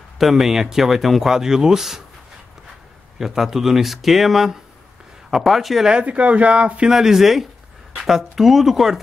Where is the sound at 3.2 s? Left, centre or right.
Centre.